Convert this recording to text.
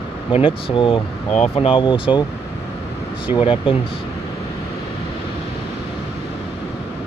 Minutes or half an hour or so. See what happens.